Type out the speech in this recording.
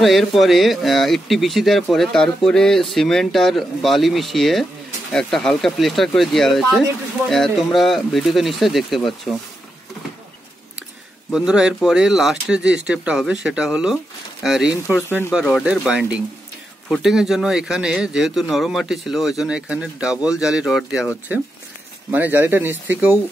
এরপরে ইটটি বিছিয়ে দেওয়ার পরে তারপরে সিমেন্ট আর বালি মিশিয়ে একটা হালকা প্লেস্টার করে দেওয়া হয়েছে, তোমরা ভিডিওতে নিশ্চয়ই দেখতে পাচ্ছ। বন্ধুরা, এরপরে লাস্টের যে স্টেপটা হবে সেটা হলো রিইনফোর্সমেন্ট বা রডের বাইন্ডিং। ফুটিংয়ের জন্য এখানে যেহেতু নরম মাটি ছিল ওই জন্য এখানে ডাবল জালি রড দেওয়া হচ্ছে, মানে জালিটা নিচ থেকেও।